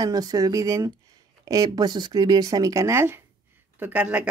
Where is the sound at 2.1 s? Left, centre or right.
Right.